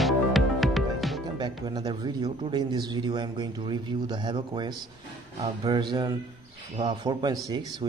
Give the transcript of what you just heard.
Welcome back to another video. Today in this video I am going to review the HavocOS version 4.6,